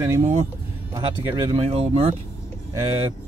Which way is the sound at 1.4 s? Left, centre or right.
Right.